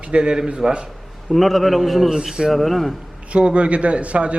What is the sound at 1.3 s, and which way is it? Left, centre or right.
Speech, centre.